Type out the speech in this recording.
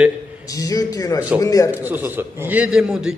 自重っていうのは自分でやるってこと。そうそうそう。家でもで。